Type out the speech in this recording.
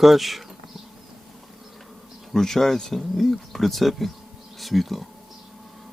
Включається, і в прицепі світло.